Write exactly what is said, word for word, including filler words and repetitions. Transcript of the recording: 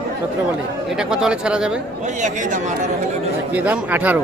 সতেরো বলে। এটা কত হলে ছাড়া যাবে? ওই একই দাম, আঠারো হলে। কি দাম? আঠারো।